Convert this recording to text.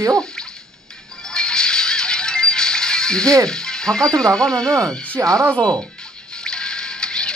이게 바깥으로 나가면은 지 알아서.